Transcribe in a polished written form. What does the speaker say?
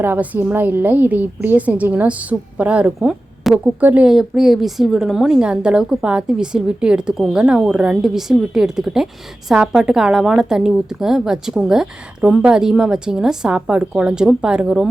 அவசியம்லாம் இல்லை. இது இப்படியே செஞ்சிங்கன்னா சூப்பராக இருக்கும். உங்கள் குக்கரில் எப்படி விசில் விடணுமோ நீங்கள் அந்தளவுக்கு பார்த்து விசில் விட்டு எடுத்துக்கோங்க. நான் ஒரு 2 விசில் விட்டு எடுத்துக்கிட்டேன். சாப்பாட்டுக்கு அளவான தண்ணி ஊற்றுங்க, வச்சுக்கோங்க. ரொம்ப அதிகமாக வச்சிங்கன்னா சாப்பாடு குழஞ்சிரும். பாருங்கள், ரொம்ப.